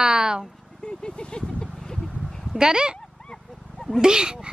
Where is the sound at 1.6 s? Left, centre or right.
Centre.